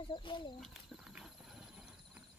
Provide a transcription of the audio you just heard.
Số yên.